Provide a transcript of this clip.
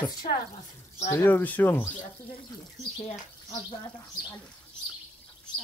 Sıçramasın. Yok, bir şey olmaz. Şu şeye az daha da Ali.